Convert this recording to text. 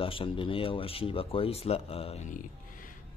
عشان ب120 يبقى كويس، لا يعني.